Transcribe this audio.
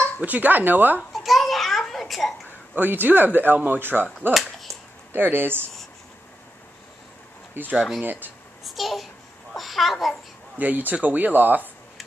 What you got, Noah? I got an Elmo truck. Oh, you do have the Elmo truck. Look. There it is. He's driving it. What happened? Yeah, you took a wheel off.